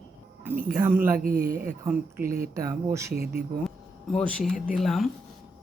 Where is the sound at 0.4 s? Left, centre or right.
Centre.